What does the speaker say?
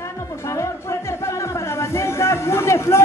Por favor, fuertes palmas para Vanessa Cune Flores.